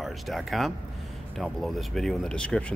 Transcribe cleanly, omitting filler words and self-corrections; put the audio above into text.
Cars.com. Down below this video in the description,